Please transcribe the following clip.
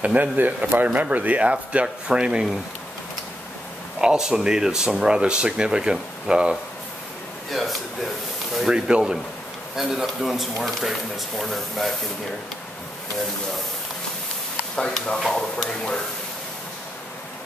And then, if I remember, the aft deck framing also needed some rather significant Yes, it did. rebuilding. Ended up doing some work right in this corner back in here and tightened up all the framework.